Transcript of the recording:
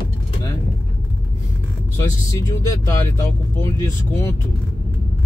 né? Só esqueci de um detalhe, tá? O cupom de desconto.